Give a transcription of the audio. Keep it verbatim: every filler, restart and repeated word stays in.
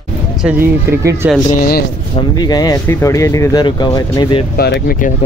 अच्छा जी, क्रिकेट चल रहे हैं, हम भी गए हैं ऐसी थोड़ी। अली रज़ा रुका हुआ इतनी देर पार्क में क्या।